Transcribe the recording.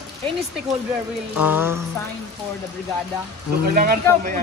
Any stakeholder will sign for the brigada. So kailangan po may